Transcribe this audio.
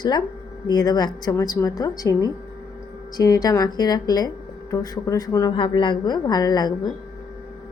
দিয়ে দেবো 1 চামচ মতো চিনি। চিনিটা মাখিয়ে রাখলে একটু শুকনো শুকনো ভাব লাগবে, ভালো লাগবে।